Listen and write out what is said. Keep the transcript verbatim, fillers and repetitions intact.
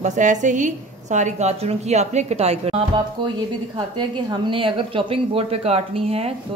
बस ऐसे ही सारी गाजरों की आपने कटाई कर। आप आपको ये भी दिखाते हैं कि हमने अगर चॉपिंग बोर्ड पे काटनी है तो।